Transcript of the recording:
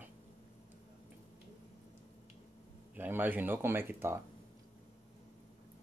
Já imaginou como é que tá?